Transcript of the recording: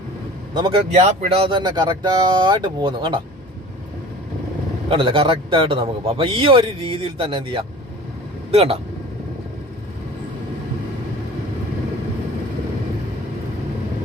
നമുക്ക് ഗ്യാപ്പ് ഇടാതെ തന്നെ കറക്റ്റായിട്ട് പോകുന്നു. കണ്ടോ, കണ്ടില്ലേ, കറക്റ്റായിട്ട് നമുക്ക് പോകാം. അപ്പൊ ഈ ഒരു രീതിയിൽ തന്നെ എന്ത് ചെയ്യാം, ഇത് കണ്ട.